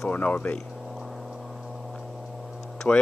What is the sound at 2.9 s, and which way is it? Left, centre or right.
Speech, left.